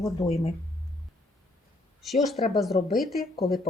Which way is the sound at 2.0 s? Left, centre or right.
Centre.